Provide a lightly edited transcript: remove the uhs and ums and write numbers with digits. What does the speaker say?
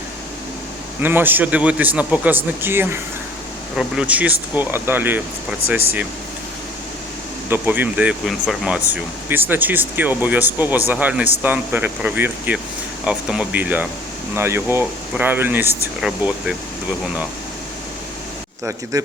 Нема що дивитись на показники. Роблю чистку, а далі в процесі доповім деяку інформацію. Після чистки обов'язково загальний стан перепровірки автомобіля на його правильність роботи двигуна. Так, іде.